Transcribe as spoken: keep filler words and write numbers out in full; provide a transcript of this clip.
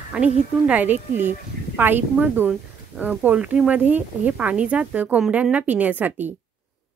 आणि इथून डायरेक्टली पाईपमधून पोल्ट्रीमध्ये हे पाणी जातं कोंबड्यांना पिण्यासाठी.